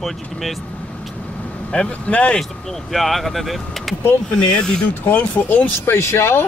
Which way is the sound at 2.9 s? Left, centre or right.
Centre.